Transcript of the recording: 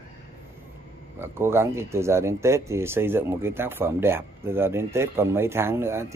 Và cố gắng thì từ giờ đến Tết thì xây dựng một cái tác phẩm đẹp. Từ giờ đến Tết còn mấy tháng nữa.